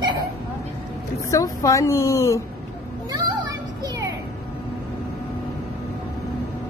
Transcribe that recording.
It's so funny. No, I'm scared.